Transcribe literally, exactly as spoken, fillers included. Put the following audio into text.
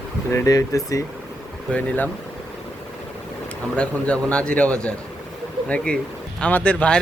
Ready হইতেছি, হয়ে নিলাম। আমরা এখন যাব নাজিরা বাজার নাকি? আমাদের ভাই।